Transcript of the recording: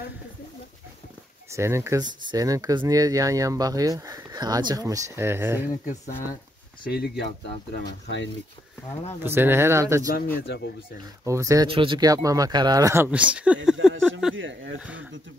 Senin kız niye yan yan bakıyor? Acıkmış. He he. Senin kız sana şeylik yaptı Abdurrahman, hainlik. Bu sene herhalde Uzamayacak o bu sene. O bu sene çocuk yapmama kararı almış. Elde aşım diye Ertuğrul tutup.